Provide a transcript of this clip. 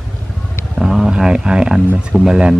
Đó, hai anh Sumelan.